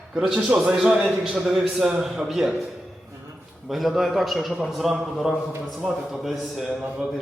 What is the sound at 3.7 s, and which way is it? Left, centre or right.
A man's voice, centre.